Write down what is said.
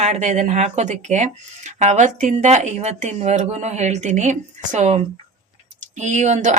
ಮಾಡಿದೆ ಇದನ್ನು ಹಾಕೋದಕ್ಕೆ. ಅವತ್ತಿಂದ ಇವತ್ತಿನವರೆಗೂ ಹೇಳ್ತೀನಿ. ಸೊ ಈ ಒಂದು.